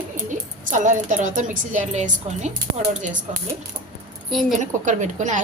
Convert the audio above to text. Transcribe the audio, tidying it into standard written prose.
చల్లారిన తర్వాత మిక్సీ జార్లో వేసుకొని పౌడర్ చేసుకోవాలి. కుక్కర్ పెట్టుకొని.